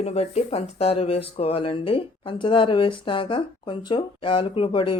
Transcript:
బట్టి పంచదార వేసుకోవాలండి. పంచదార వేసినాక కొంచెం యాలకుల పొడి.